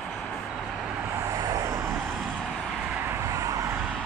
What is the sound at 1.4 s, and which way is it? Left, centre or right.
Vehicle, right.